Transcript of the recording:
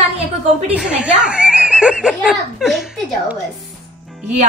है, कोई कंपटीशन है क्या? नहीं, आप देखते जाओ बस। ये।